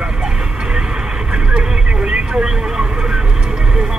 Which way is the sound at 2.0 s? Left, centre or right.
Right.